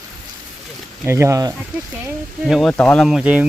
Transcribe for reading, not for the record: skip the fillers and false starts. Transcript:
Yog ua tod los mus ces.